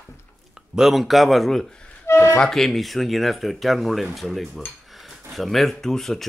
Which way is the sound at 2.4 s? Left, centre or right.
Centre.